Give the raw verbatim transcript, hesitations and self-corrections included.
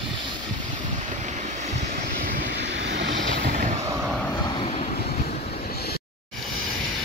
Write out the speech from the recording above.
(no speech)